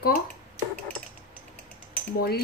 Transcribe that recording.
Molí.